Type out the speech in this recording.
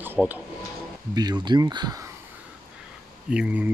Hot building. Evening.